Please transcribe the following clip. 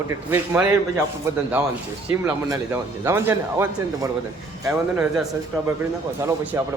મોટી ટ્રીપ મારી પછી આપણું બધાને જવાનું છે, શિમલા મનાલી જવાનું છે. જવાનું છે ને? આવવાનું છે ને તમારે બધાને? કાંઈ વાંધો નહીં, 1000 સબસ્ક્રાઈબર કરી નાખો. ચાલો પછી આપણે.